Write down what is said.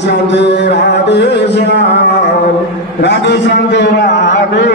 Shyam Jai Radhe Shyam, Radhe Shyam Jai Radhe.